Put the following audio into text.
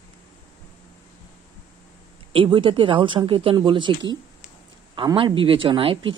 এই বইটাতে রাহুল সাংকৃত্যায়ন বলেছে কি, আমার বিবেচনায়।